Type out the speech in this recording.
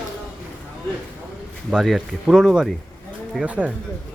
বাড়ি আর কি, পুরনো বাড়ি, ঠিক আছে।